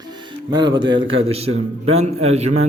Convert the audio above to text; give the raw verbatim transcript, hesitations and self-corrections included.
Merhaba değerli kardeşlerim. Ben Ercüment.